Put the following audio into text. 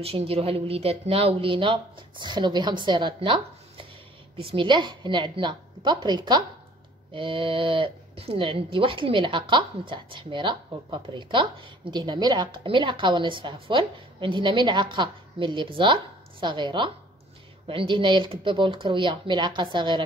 كلشي نديروها لوليداتنا ولينا نسخنوا بها مصيراتنا. بسم الله. هنا عندنا البابريكا، عندي واحد الملعقه نتاع التحميره او البابريكا، عندي هنا ملعقة ونصف عفوا، عندي هنا ملعقة من الابزار صغيرة، وعندي هنايا الكبابه والكرويه ملعقة صغيرة.